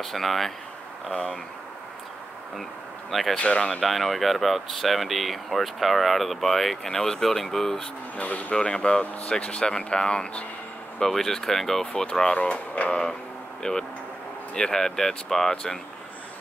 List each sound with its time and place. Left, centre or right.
0.0 s speech: centre
3.1 s speech: centre
3.3 s speech: left
3.8 s speech: centre
8.2 s speech: left
8.5 s speech: centre